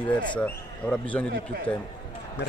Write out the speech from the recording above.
Diversa, avrà bisogno di più tempo.